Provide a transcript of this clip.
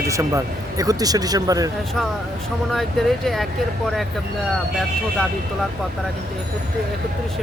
December, 31শে ডিসেম্বরের সমন্বয়কদের এই যে একের পর এক ব্যর্থ দাবি তোলার পর তারা কিন্তু 31শে।